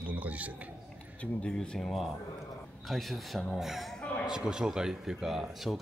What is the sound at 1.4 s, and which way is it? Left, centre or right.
Speech, centre.